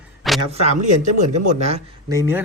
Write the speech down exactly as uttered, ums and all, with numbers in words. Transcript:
นี่ครับสามเหรียญจะเหมือนกันหมดนะ ในเนื้อ